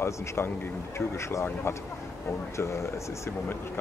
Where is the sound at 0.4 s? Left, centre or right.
Left.